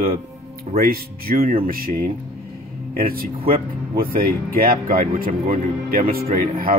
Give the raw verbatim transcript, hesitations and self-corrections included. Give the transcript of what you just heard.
The Race Junior machine, and it's equipped with a gap guide, which I'm going to demonstrate how.